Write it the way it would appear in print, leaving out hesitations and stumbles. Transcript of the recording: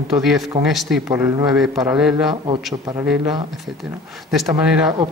10 con este y por el 9 paralela, 8 paralela, etc. De esta manera.